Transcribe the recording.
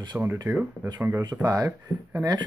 To cylinder 2. This one goes to 5. And actually